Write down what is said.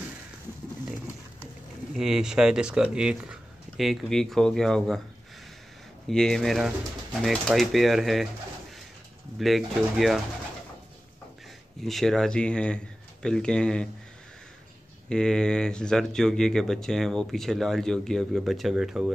ये शायद इसका एक वीक हो गया होगा। ये मेरा मैगपाई पेयर है, ब्लैक जोगिया। ये शराजी हैं, पिलके हैं। ये जर्द जोगिए के बच्चे हैं, वो पीछे लाल जोगिया का बच्चा बैठा हुआ है।